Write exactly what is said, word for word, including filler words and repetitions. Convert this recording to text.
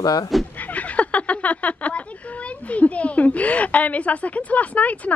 There. What a coincidence. Um, it's our second to last night tonight.